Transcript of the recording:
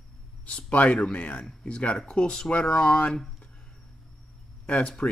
Spider-Man. He's got a cool sweater on. That's pretty